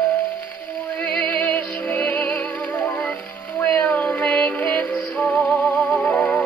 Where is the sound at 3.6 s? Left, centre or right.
Left.